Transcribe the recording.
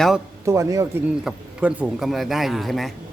แล้วทุกวันนี้ก็กินกับเพื่อนฝูงกำไรได้อยู่ใช่ไหม?